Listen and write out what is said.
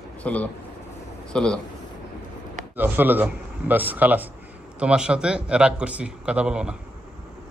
চলে যাও, চলে যাও, যাও, চলে যাও, বাস খালাস। তোমার সাথে রাগ করছি, কথা বলবো না।